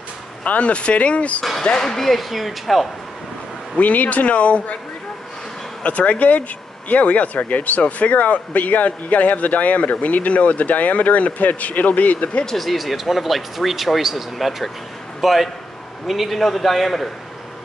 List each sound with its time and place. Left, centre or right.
0.4 s speech: left
1.8 s speech: centre
3.7 s speech: left
5.9 s speech: left
12.5 s a man's voice: centre